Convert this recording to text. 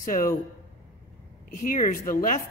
So here's the left